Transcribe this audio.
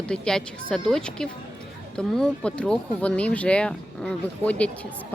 Дитячих садочків, тому потроху вони вже виходять з.